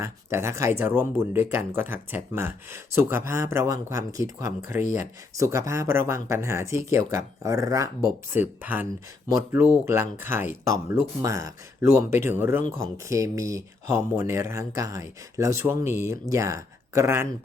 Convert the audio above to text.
แต่ถ้าใครจะร่วมบุญด้วยกันก็ทักแชทมา สุขภาพระวังความคิดความเครียด สุขภาพระวังปัญหาที่เกี่ยวกับระบบสืบพันธุ์ มดลูกรังไข่ต่อมลูกหมาก รวมไปถึงเรื่องของเคมีฮอร์โมนในร่างกาย แล้วช่วงนี้อย่ากลั้น